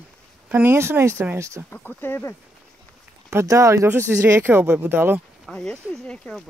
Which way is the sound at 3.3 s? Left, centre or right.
Right.